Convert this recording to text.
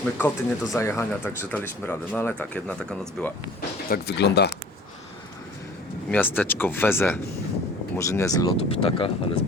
My koty nie do zajechania, także daliśmy radę. No ale tak, jedna taka noc była. Tak wygląda miasteczko Weeze. Może nie z lotu ptaka, ale z